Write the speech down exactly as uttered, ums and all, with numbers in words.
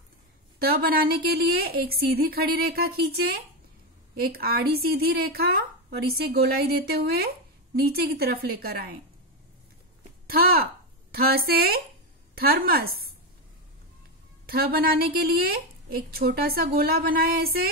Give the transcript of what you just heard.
त बनाने के लिए एक सीधी खड़ी रेखा खींचें, एक आड़ी सीधी रेखा और इसे गोलाई देते हुए नीचे की तरफ लेकर आएं। थ, थ से थर्मस। थ बनाने के लिए एक छोटा सा गोला बनाएं ऐसे।